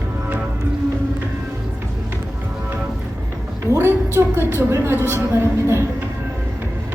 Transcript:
오른쪽 끝쪽을 봐주시기 바랍니다.